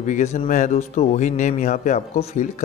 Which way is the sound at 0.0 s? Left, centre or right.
Left.